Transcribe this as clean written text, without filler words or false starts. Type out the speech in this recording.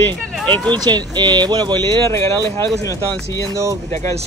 Sí, escuchen, bueno, porque la idea era regalarles algo si nos estaban siguiendo de acá del